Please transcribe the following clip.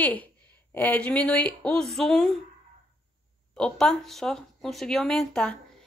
Diminuir o zoom. Opa, só consegui aumentar.